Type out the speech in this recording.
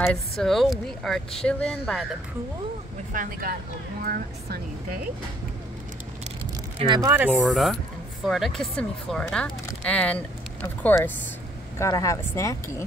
Guys, so we are chilling by the pool. We finally got a warm, sunny day. And I bought Florida. In Florida, Kissimmee, Florida. And of course, gotta have a snacky.